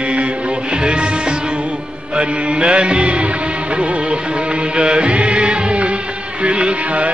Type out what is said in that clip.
أحس أنني روح غريب في الحياة.